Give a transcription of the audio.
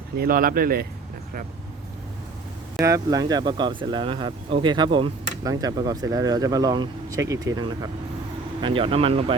อันนี้รอรับได้เลยนะครับ ครับหลังจากประกอบเสร็จแล้วนะครับ โอเคครับผมหลังจากประกอบเสร็จแล้วเดี๋ยวเราจะมาลองเช็คอีกทีนึงนะครับ การหยอดน้ำมันลงไป